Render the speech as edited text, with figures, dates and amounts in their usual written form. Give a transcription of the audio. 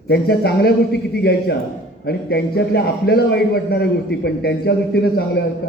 त्यांच्या चांगल्या गोष्टी किती घ्यायच्या आणि त्यांच्यातल्या आपल्याला वाईट वाटणाऱ्या गोष्टी पण त्यांच्या दृष्टीने चांगल्या.